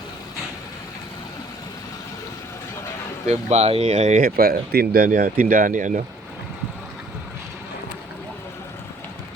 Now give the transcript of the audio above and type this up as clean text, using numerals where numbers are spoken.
Ito yung bahay ay tinda ni ano.